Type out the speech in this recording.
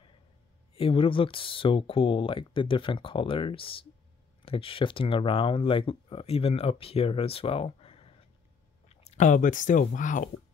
It would have looked so cool, like the different colors, like shifting around, like even up here as well. But still, wow.